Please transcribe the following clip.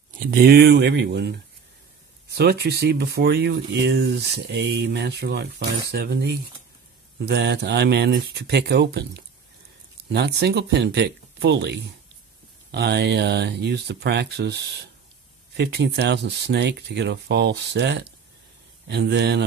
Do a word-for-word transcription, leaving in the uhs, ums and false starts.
Hello everyone. So what you see before you is a Masterlock five seventy that I managed to pick open. Not single pin pick fully. I uh, used the Praxis fifteen thousand snake to get a false set, and then